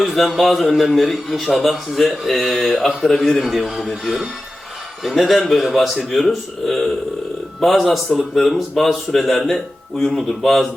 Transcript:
O yüzden bazı önlemleri inşallah size aktarabilirim diye umut ediyorum. Neden böyle bahsediyoruz? Bazı hastalıklarımız bazı sürelerle uyumludur. Bazı